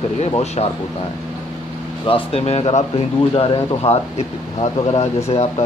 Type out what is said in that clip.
करिए, बहुत शार्प होता है। रास्ते में अगर आप कहीं दूर जा रहे हैं तो हाथ वगैरह जैसे आपका।